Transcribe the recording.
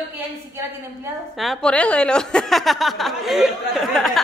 Que ya ni siquiera tiene empleados. Ah, por eso.